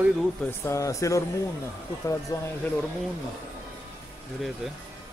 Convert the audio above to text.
Di tutto, sta Sailor Moon, tutta la zona di Sailor Moon, vedete?